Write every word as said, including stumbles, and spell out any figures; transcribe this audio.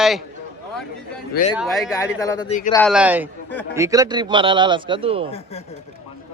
वेग भाई गाडी चालवता, इकडे आलाय, इकडे ट्रिप मारायला आलास का तू?